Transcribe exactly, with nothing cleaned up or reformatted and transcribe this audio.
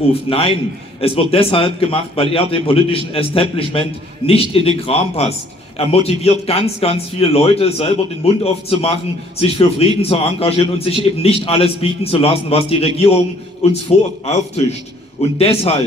Ruft. Nein, es wird deshalb gemacht, weil er dem politischen Establishment nicht in den Kram passt. Er motiviert ganz, ganz viele Leute, selber den Mund aufzumachen, sich für Frieden zu engagieren und sich eben nicht alles bieten zu lassen, was die Regierung uns vor auftischt. Und deshalb